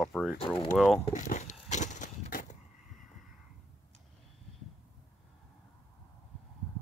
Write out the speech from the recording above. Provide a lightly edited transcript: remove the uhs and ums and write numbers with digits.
Operate real well.